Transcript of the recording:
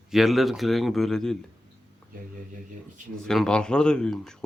Yerlerin rengi böyle değildi. Gel gel gel gel. İkiniz. Senin balıklar da büyümüş.